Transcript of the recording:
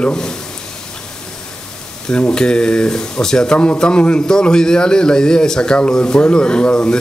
Tenemos que, o sea, estamos en todos los ideales, la idea es sacarlo del pueblo, del lugar donde